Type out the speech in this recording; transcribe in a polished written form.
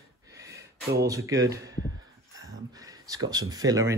Doors are good. It's got some filler in.